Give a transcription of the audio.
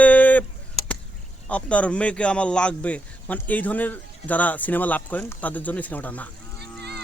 আপনার মেয়েকে আমার লাগবে, মানে এই ধরনের যারা সিনেমা লাভ করেন তাদের জন্য এই সিনেমাটা না।